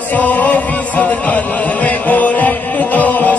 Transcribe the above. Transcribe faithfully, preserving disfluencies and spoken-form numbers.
सौ फीसद गल है करेक्ट।